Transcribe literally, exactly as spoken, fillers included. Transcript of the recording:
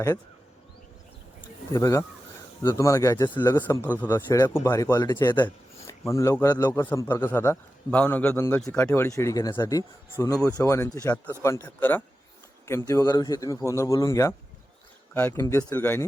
आहेत. ते बघा, जर तुम्हाला घ्यायचे असेल लगेच संपर्क साधा. शेळ्या खूप भारी क्वालिटीच्या येत आहेत, म्हणून लवकरात लवकर संपर्क साधा. भावनगर दंगलची काठेवाडी शेळी घेण्यासाठी सोनूभाऊ चव्हाण यांच्याशी आत्ताच कॉन्टॅक्ट करा. किमती वगैरे विषयी तुम्ही फोनवर बोलून घ्या, काय किमती असतील काय नाही.